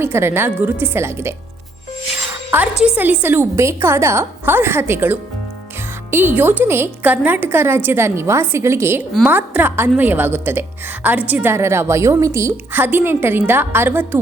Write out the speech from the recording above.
ಕಾರ್ಮಿಕರನ್ನ ಗುರುತಿಸಲಾಗಿದೆ. ಅರ್ಜಿ ಸಲ್ಲಿಸಲು ಬೇಕಾದ ಅರ್ಹತೆಗಳು. ಈ ಯೋಜನೆ ಕರ್ನಾಟಕ ರಾಜ್ಯದ ನಿವಾಸಿಗಳಿಗೆ ಮಾತ್ರ ಅನ್ವಯವಾಗುತ್ತದೆ. ಅರ್ಜಿದಾರರ ವಯೋಮಿತಿ 18ರಿಂದ 60.